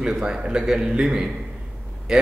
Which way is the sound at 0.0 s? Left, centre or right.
Centre.